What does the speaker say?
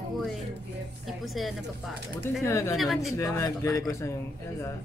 Po eh. Hindi po sila napapagod. Pero Buti sila hindi naman din sila po ako napapagod. nagre-request na yung Ella.